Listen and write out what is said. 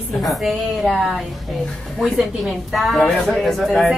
Sincera, muy sentimental. Pero mira, la